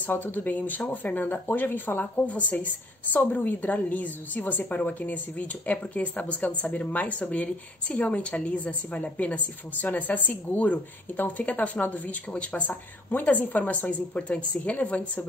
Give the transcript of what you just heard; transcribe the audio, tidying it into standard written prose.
Pessoal, tudo bem? Eu me chamo Fernanda. Hoje eu vim falar com vocês sobre o Hidraliso. Se você parou aqui nesse vídeo é porque está buscando saber mais sobre ele, se realmente alisa, se vale a pena, se funciona, se é seguro. Então fica até o final do vídeo que eu vou te passar muitas informações importantes e relevantes sobre